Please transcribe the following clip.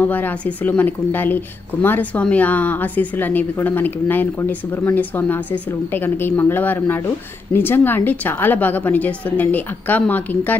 అమ్మవారి ఆశీస్సులు మనకు ఉండాలి, కుమారస్వామి ఆశీస్సులు అనేవి కూడా మనకి ఉన్నాయనుకోండి, సుబ్రహ్మణ్య స్వామి ఆశీస్సులు ఉంటే కనుక ఈ మంగళవారం నాడు నిజంగా అండి చాలా బాగా పనిచేస్తుందండి. అక్క మాకు ఇంకా